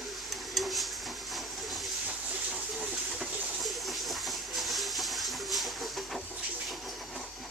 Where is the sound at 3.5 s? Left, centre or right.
Centre.